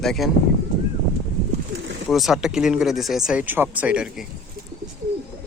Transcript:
দেখেন পুরো ছাদটা ক্লিন করে দিয়েছে, এ সাইড সব সাইড আর কি।